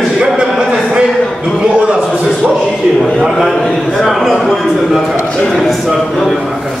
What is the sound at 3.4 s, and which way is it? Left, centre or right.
A man's voice, centre.